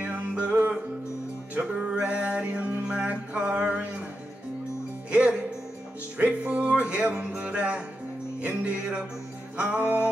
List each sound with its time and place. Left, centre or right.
0.0 s music: right
5.1 s music: centre